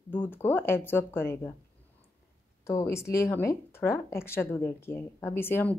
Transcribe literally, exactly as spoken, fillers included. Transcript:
दूध को एब्जॉर्ब करेगा, तो इसलिए हमें थोड़ा एक्स्ट्रा दूध ऐड किया है। अब इसे हम।